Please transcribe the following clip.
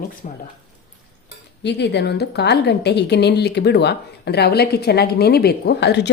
Mix ಮಾಡುವ. ಈಗ ಇದನ್ನೊಂದು ಕಾಲು ಗಂಟೆ ಹೀಗೆ ನೆನೆಲಿಕ್ಕೆ ಬಿಡುವ. ಅಂದರೆ ಅವಲಕ್ಕಿ ಚೆನ್ನಾಗಿ ನೆನಿಬೇಕು. ಅದ್ರ.